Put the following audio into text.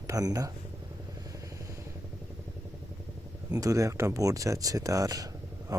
ঠান্ডা। দূরে একটা বোট যাচ্ছে, তার।